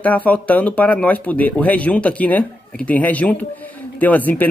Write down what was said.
Tava faltando para nós poder. O rejunto aqui, né? Aqui tem rejunto. Tem uma